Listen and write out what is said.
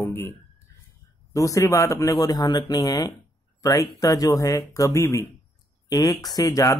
होगी। दूसरी बात अपने को ध्यान रखनी है, प्रायिकता जो है कभी भी एक से ज़्यादा।